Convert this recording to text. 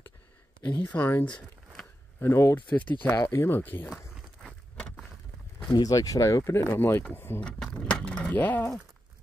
And he finds an old 50 cal ammo can. And he's like, should I open it? And I'm like, yeah.